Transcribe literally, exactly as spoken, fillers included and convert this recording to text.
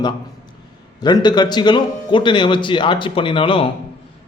தான். ரெண்டு கட்சிகளும் கூட்டணி அமைச்சு ஆட்சி பண்ணினாலும்.